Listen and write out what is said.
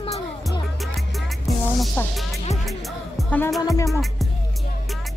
Y vámonos pa. Dame la mano, mi amor.